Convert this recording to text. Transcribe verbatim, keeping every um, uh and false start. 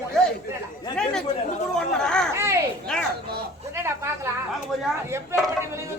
ஏய், என்ன குடு குடு ஓடுனடா? ஏய், என்னடா பார்க்கலாம்? பார்க்க போறியா? அது எப்பேற்பட்ட விலை.